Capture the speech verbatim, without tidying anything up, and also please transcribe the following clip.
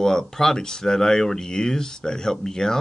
Uh, products that I already use that help me out.